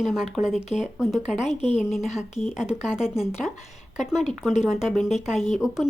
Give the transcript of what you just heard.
ಮಾಡ್ಕೊಳ್ಳೋದಕ್ಕೆ ಒಂದು ಕಡಾಯಿಗೆ ಎಣ್ಣೆನ ಹಾಕಿ ಅದು ಕಾದಾದ ನಂತರ ಕಟ್ ಮಾಡಿಟ್ಕೊಂಡಿರುವಂಥ ಬೆಂಡೆಕಾಯಿ, ಉಪ್ಪು.